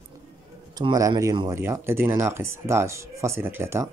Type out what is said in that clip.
ثم العملية الموالية لدينا ناقص 11.3.